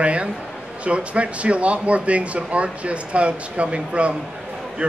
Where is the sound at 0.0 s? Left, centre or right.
Right.